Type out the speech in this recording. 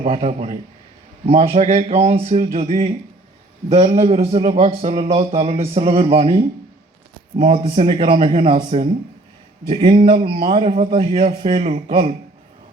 ভাটা পড়ে। মাশায়েখ কাউন্সিল যদি দয়াল নবী রসুল পাক সাল্লাল্লাহু তাআলা সাল্লামের বাণী, মুহাদ্দিসিন কেরাম এখানে আছেন, যে ইন্নাল মারিফাতা হিয়া ফেলুল কলব।